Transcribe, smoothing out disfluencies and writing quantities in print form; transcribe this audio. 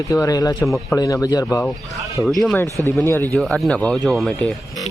કેવા રહેલા છે મગફળીના બજાર ભાવ, તો વિડીયોમાં એન્ડ સુધી બન્યા રહીજો આજના ભાવ જોવા માટે.